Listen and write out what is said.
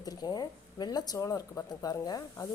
எடுத்திருக்கேன். வெள்ளை சோளம் இருக்குது பாருங்கள், அது.